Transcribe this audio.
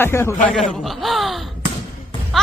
가위바위보.